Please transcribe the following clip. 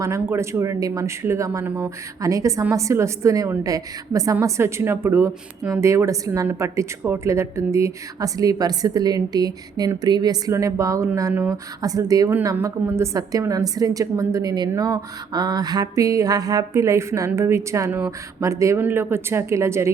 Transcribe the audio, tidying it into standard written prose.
మనం కూడా చూడండి, మనుషులుగా మనము అనేక సమస్యలు వస్తూనే ఉంటాయి. సమస్య వచ్చినప్పుడు దేవుడు అసలు నన్ను పట్టించుకోవట్లేదట్టుంది, అసలు ఈ పరిస్థితులు ఏంటి, నేను ప్రీవియస్లోనే బాగున్నాను, అసలు దేవుని నమ్మక ముందు, సత్యం అనుసరించక ముందు నేను ఎన్నో హ్యాపీ లైఫ్ని అనుభవించాను, మరి దేవునిలోకి వచ్చాక ఇలా జరిగింది.